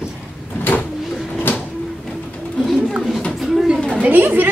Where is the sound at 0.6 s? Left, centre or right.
Left.